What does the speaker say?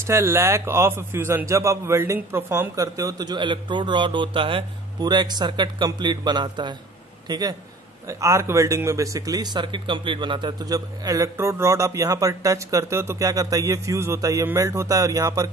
है lack of fusion. जब आप वेल्डिंग परफॉर्म करते हो तो जो इलेक्ट्रोड रॉड होता है पूरा एक सर्किट कंप्लीट बनाता है, ठीक है, आर्क वेल्डिंग में basically circuit complete बनाता है। तो जब इलेक्ट्रोड रॉड आप यहाँ पर टच करते हो तो क्या करता है, ये फ्यूज होता है, ये मेल्ट होता है और यहाँ पर।